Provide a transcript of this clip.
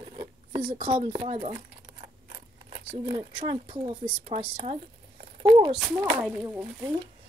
This is a carbon fiber. So we're going to try and pull off this price tag. Or a smart idea would be